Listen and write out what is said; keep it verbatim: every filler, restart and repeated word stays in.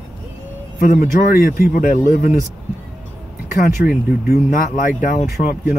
For the majority of people that live in this country and do, do not like Donald Trump, you know,